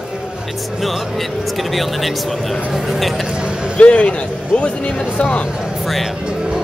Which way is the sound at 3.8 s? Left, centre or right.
Left.